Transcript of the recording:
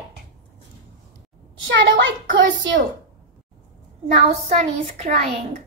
Shadow, I curse you. Now Sunny is crying.